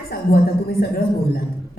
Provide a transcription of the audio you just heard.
सांगू आता, तुम्ही सगळंच बोललात.